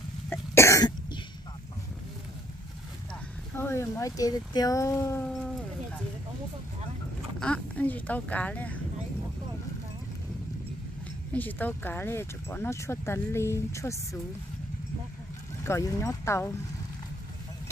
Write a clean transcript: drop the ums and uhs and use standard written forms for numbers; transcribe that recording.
Thôi mới chơi được tiêu. À, anh chỉ tao cá liền. Anh chỉ tao cá liền, chỉ có nó chua tàn li, chua xú. Có yêu nhau tàu.